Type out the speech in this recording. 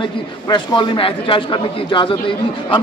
की, press colony में एहतजाज करने की इजाज़त नहीं दी। हम।